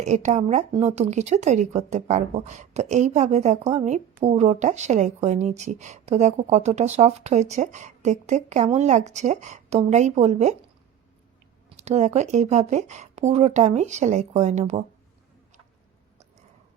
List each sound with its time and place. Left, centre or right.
0.0 s speech: right
11.8 s speech: right